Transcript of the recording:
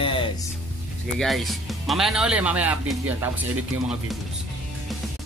Yes. Sige guys, mamaya na uli, mamaya update yan. Tapos edit ko yung mga videos.